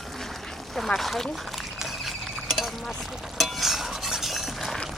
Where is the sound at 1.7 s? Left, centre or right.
Centre.